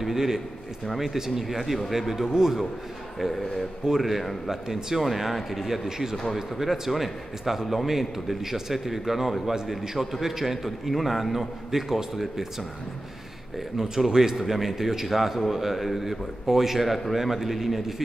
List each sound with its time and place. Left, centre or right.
0.0 s a man's voice: centre
3.2 s a man's voice: centre
4.5 s a man's voice: centre
5.0 s a man's voice: centre
5.9 s a man's voice: centre
6.3 s a man's voice: centre
13.7 s a man's voice: centre